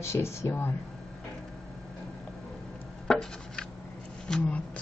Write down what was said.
Честь его. Вот.